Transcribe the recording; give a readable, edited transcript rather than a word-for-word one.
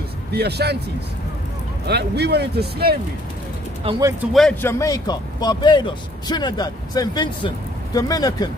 The Ashantis. All right, we went into slavery and went to where? Jamaica, Barbados, Trinidad, St. Vincent, Dominican.